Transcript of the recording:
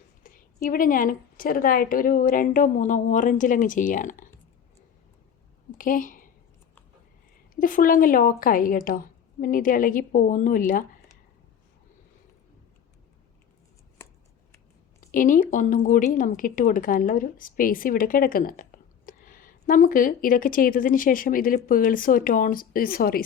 ഇവിടെ ഞാൻ ചെറുതായിട്ടൊരു രണ്ടോ മൂന്നോ ഓറഞ്ചിലങ്ങ് ചെയ്യാണ്. ഓക്കെ, ഇത് ഫുള്ളങ്ങ് ലോക്കായി കേട്ടോ. പിന്നെ ഇത് ഇളകി പോകുന്നുമില്ല. ഇനി ഒന്നും കൂടി നമുക്ക് ഇട്ട് കൊടുക്കാനുള്ള ഒരു സ്പേസ് ഇവിടെ കിടക്കുന്നുണ്ട്. നമുക്ക് ഇതൊക്കെ ചെയ്തതിന് ശേഷം ഇതിൽ പേൾസോ ടോൺസ് സോറി.